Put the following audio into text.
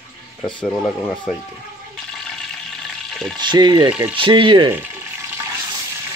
Cacerola con aceite. Que chille, que chille.